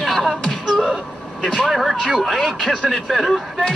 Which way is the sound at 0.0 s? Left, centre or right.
Centre.